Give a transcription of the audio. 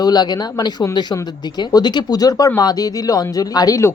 লাগে না, মানে সন্ধ্যে সন্ধ্যের দিকে। ওদিকে পুজোর পর মা দিয়ে দিল অঞ্জলি। আর এই।